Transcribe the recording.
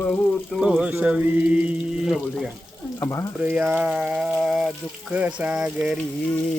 तोषवी. थांबा. प्रिया दुःख सागरी.